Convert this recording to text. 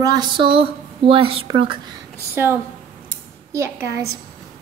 Russell Westbrook. So, yeah, guys.